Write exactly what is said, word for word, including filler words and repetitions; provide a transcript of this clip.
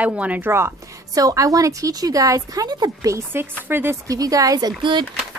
I want to draw. So I want to teach you guys kind of the basics for this, give you guys a good